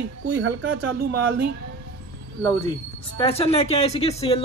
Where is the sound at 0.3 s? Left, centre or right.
Right.